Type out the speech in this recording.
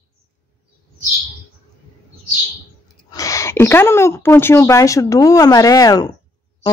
E cá no meu pontinho baixo do amarelo,